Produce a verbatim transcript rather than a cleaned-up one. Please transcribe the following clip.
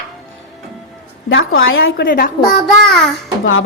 ডাকো, আয় আয় করে ডাকো। বাবা। বাবা।